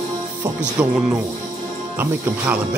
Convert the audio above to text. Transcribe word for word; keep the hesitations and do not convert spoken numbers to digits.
Fuck is going on? I make them holler back.